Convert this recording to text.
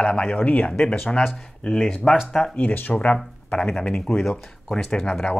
La mayoría de personas les basta y les sobra, para mí también incluido, con este Snapdragon.